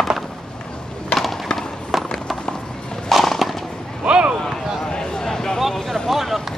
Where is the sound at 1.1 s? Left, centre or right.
Left.